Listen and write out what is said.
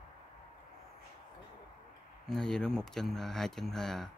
Nó chỉ đứng một chân hai chân thôi à.